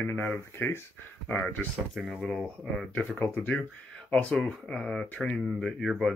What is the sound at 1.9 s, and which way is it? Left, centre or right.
Speech, centre.